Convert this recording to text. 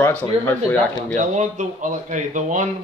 Something. Hopefully I can be. I want the okay, the one.